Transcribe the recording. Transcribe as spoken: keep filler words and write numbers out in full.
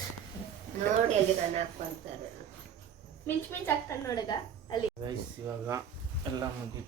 ನೋಡಿ, ಅಲ್ಲಿ ನಾನು ಹಾಕೊಂತಾರೆ. ಮಿಂಚ್ ಮಿಂಚ್ ಆಗ್ತಾನೆ ನೋಡಗ ಅಲ್ಲಿ. ಗೈಸ್, ಇವಾಗ ಎಲ್ಲ ಮುಗೀತು.